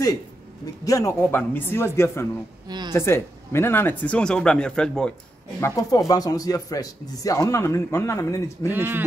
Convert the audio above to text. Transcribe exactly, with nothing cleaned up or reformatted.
Say me girl no ɔba no, me serious girlfriend no. Kyɛ sɛ me ne na na te sɛ ohun sɛ wobra me yɛ fresh boy. Makɔfa ɔba nso, ɔno nso yɛ fresh, nti sɛ ɔno na na me ɔno na na me ne ne me ne ne hwi.